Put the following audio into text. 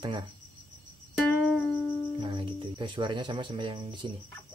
Tengah. Nah gitu. Suaranya sama sama yang di sini.